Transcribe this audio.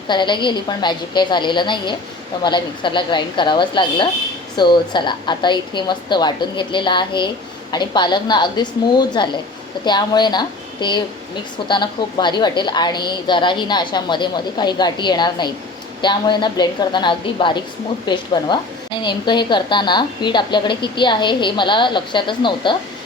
करायला गेली पण मॅजिक काही झालेलं नाही आहे, तर मला मिक्सरला ग्राइंड करावंच लागलं. सो चला, आता इथे मस्त वाटून घेतलेलं आहे आणि पालक ना अगदी स्मूथ झालं आहे, तर त्यामुळे ना ते मिक्स होताना खूप भारी वाटेल आणि जराही ना अशा मध्ये मध्ये काही गाठी येणार नाहीत. त्यामुळे ना ब्लेंड करताना अगदी बारीक स्मूथ पेस्ट बनवा. आणि नेमकं हे करताना पीठ आपल्याकडे किती आहे हे मला लक्षातच नव्हतं.